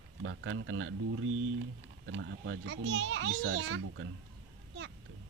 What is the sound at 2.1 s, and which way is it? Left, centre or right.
A child's voice, right.